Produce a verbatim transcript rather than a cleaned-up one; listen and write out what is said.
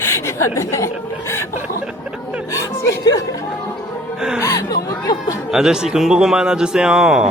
야, 네. 시리얼. 너무 귀엽다. 아저씨, 군고구마 하나 주세요.